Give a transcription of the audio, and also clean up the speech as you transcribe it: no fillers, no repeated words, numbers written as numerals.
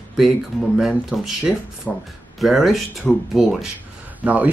Big momentum shift from bearish to bullish. Now, if